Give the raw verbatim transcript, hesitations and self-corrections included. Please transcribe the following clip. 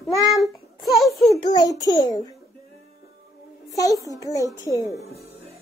Mom, Tracy Blue too. Tracy Blue too.